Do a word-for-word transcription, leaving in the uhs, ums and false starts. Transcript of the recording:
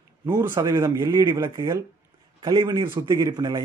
நூறு சதவீதம் எல்இடி விளக்குகள், கழிவுநீர் சுத்திகரிப்பு நிலையம்.